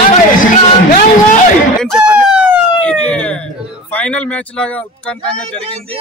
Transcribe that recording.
ఏం చెప్పండి? ఇది ఫైనల్ మ్యాచ్ లాగా ఉత్కంఠంగా జరిగింది.